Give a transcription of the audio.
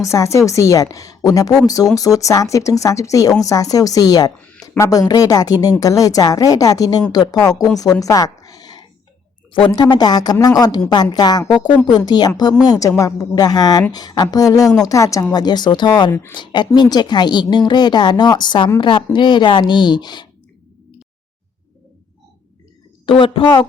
งศาเซลเซียส อุณหภูมิสูงสุด 30-34 องศาเซลเซียส มาเบิ่งเรดาร์ที่ 1 กันเลยจ้า เรดาร์ที่ 1 ตรวจพ้อกลุ่มฝนฟ้า ฝนธรรมดากำลังอ่อนถึงปานกลาง ปกคลุมพื้นที่อำเภอเมืองจังหวัดมุกดาหาร อำเภอเลิงนกทาจังหวัดยโสธร แอดมินเช็คให้อีกหนึ่งเรดาร์เนาะ สำหรับเรดาร์นี้ ตรวจพ้อ